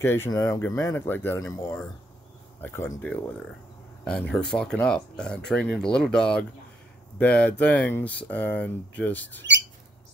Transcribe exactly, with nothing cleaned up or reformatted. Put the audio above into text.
I don't get manic like that anymore. I couldn't deal with her. And her fucking up and training the little dog bad things and just.